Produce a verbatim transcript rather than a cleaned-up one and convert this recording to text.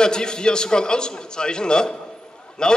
Hier ist sogar ein Ausrufezeichen, ne? Ein